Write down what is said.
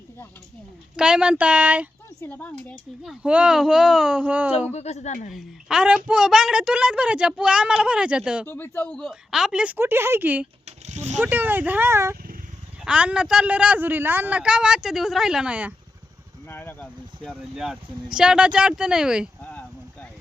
काय म्हणताय? हो हो हो. चौघ कसं जाणार आहे? अरे बांगड्या तुला नाहीत भरायच्या, आम्हाला भरायच्या तर. तुम्ही चौघ. आपली स्कूटी आहे की, स्कूटी जायचं. हा, अण्णा चाललं राजुरीला. अण्णा का आजच्या दिवस राहिला नाही? नाही का, शहराची अडचण आहे. शर्टाची अडचण आहे वय. हा, मग काय.